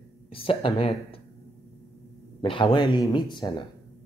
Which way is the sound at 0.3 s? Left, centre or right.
Left.